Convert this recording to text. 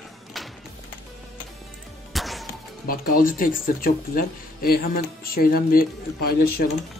Bakkalcı Texture çok güzel. Hemen şeyden bir paylaşalım.